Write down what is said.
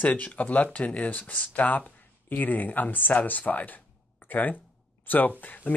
Of leptin is stop eating, I'm satisfied, okay? So let me